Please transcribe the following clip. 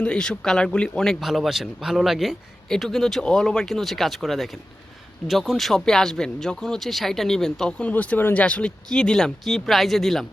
কিন্তু এইসব কালারগুলি অনেক ভালোবাসেন, ভালো লাগে। এটু কিন্তু হচ্ছে অল ওভার কিন্তু হচ্ছে কাজ করা। দেখেন, যখন শপে আসবেন, যখন হচ্ছে শাড়িটা নেবেন, তখন বুঝতে পারবেন যে আসলে কি দিলাম, কি প্রাইজে দিলাম।